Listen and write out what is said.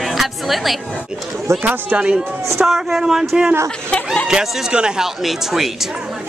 Absolutely. Look how stunning, star of Hannah Montana. Guess who's going to help me tweet?